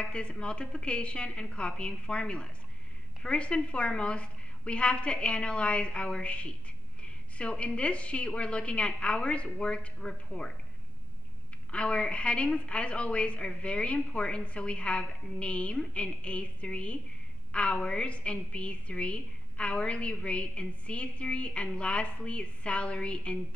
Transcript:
Practice multiplication and copying formulas. First and foremost, we have to analyze our sheet. So in this sheet, we're looking at hours worked report. Our headings, as always, are very important. So we have name in A3, hours in B3, hourly rate in C3, and lastly, salary in